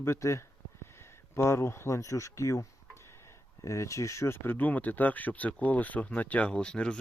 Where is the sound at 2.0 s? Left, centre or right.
Left.